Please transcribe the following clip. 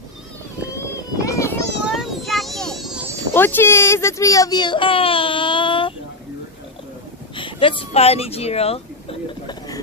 Warm jacket. Oh, cheese, the three of you. Ah. That's funny, Jiro.